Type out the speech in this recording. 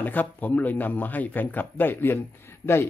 นะครับ ผมเลยนำมาให้แฟนคลับได้เรียนได้